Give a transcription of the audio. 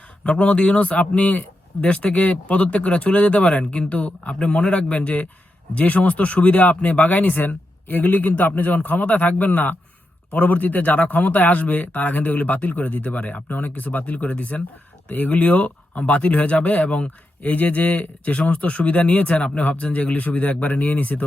Doctor Mohammad Yunus, আপনি দেশ থেকে পদত্যাগ করে চলে যেতে পারেন, কিন্তু আপনি মনে রাখবেন যে যে সমস্ত সুবিধা আপনি বাগায় নিছেন, এগুলি কিন্তু আপনি যখন ক্ষমতায় থাকবেন না, পরবর্তীতে যারা ক্ষমতায় আসবে তারা কিন্তু এগুলি বাতিল করে দিতে পারে। আপনি অনেক কিছু বাতিল করে দিছেন, তো এগুলিও বাতিল হয়ে যাবে। এবং এই যে যে যে সমস্ত সুবিধা নিয়েছেন, আপনি ভাবছেন যে এগুলি সুবিধা একবারে নিয়ে নিছি তো।